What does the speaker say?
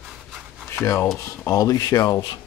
Shelves, all these shelves.